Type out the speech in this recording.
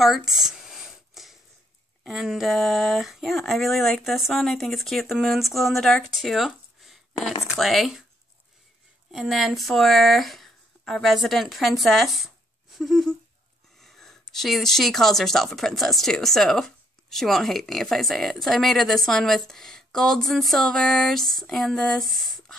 Hearts. And yeah, I really like this one. I think it's cute. The moon's glow in the dark too. And it's clay. And then for our resident princess, she calls herself a princess too, so she won't hate me if I say it. So I made her this one with golds and silvers and this.